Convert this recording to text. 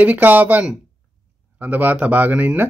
සේවිකාවන් රඳවා තබාගෙන ඉන්න.